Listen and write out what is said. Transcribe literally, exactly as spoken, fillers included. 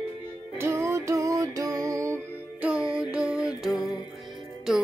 Do do do do do do.